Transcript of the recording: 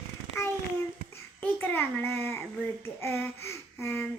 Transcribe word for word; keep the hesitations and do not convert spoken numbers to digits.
Teacher ഞങ്ങളെ വീട്ടിൽ.